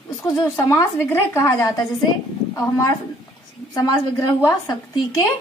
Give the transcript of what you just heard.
उसको जो समास विग्रह कहा जाता है, जैसे हमारा समास विग्रह हुआ शक्ति के।